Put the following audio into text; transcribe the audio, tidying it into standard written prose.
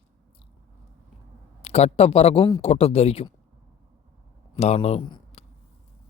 கட்டை பறக்கும், கொட்டை தரிக்கும். நான்.